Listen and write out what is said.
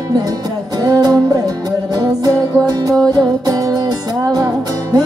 Me trajeron recuerdos de cuando yo te besaba.